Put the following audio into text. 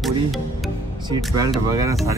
पूरी seat belt वगैरह सारी।